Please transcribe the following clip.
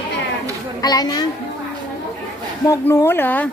อะไรนะ หมกหนูเหรอ?